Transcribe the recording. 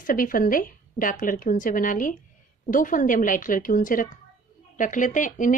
सभी फंदे dark colour की ऊन से बना लिए। 2 फंदे हम लाइट कलर की ऊन से रख लेते हैं। इन्हें।